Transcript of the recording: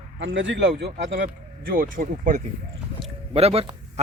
આમ નજીક લાવજો. આ તમે જુઓ છોડ ઉપરથી, બરાબર.